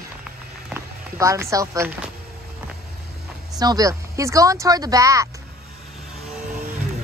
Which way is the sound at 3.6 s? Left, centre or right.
Right.